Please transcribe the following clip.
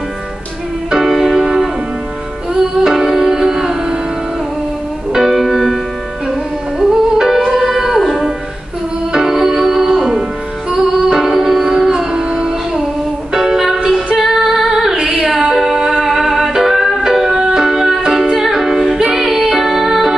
רק תיתן לי יד, אהבה, תיתן לי יד.